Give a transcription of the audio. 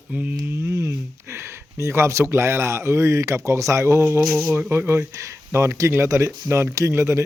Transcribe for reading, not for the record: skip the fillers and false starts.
มีความสุขหลายอะล่ะเอ้ย กับกองทราย โอ้ย โอ้ย โอ้ย นอนกลิ้งแล้วตอนนี้ นอนกลิ้งแล้วตอนนี้